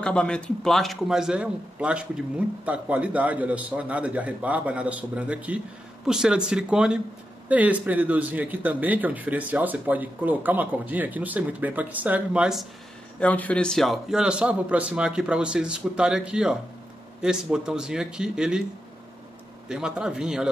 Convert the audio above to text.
Acabamento em plástico, mas é um plástico de muita qualidade, olha só, nada de arrebarba, nada sobrando aqui. Pulseira de silicone, tem esse prendedorzinho aqui também, que é um diferencial, você pode colocar uma cordinha aqui, não sei muito bem para que serve, mas é um diferencial. E olha só, vou aproximar aqui para vocês escutarem aqui, ó. Esse botãozinho aqui, ele tem uma travinha, olha.